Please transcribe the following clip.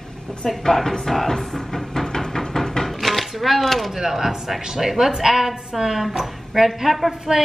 Looks like vodka sauce. Mozzarella, we'll do that last actually. Let's add some red pepper flakes.